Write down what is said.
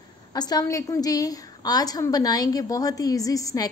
अस्सलाम वालेकुम जी, आज हम बनाएंगे बहुत ही इजी स्नैक।